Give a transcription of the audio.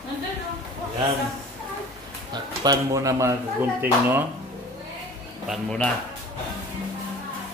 Yan. Takpan muna mga kagunting, no? Takpan muna.